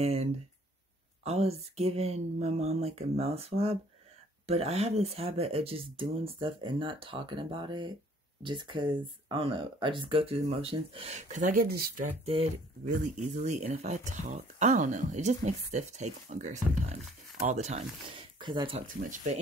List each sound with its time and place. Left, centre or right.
0.0 s speech: right